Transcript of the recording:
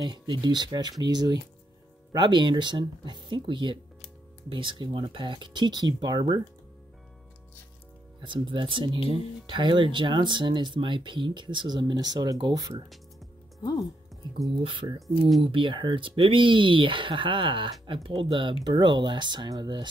They do scratch pretty easily. Robbie Anderson. I think we get basically one a pack. Tiki Barber. Got some vets in here. Tyler Johnson is my pink. This is a Minnesota Gopher. Oh. Gopher. Ooh, be a Hurts, baby. Haha. I pulled the Burrow last time with this.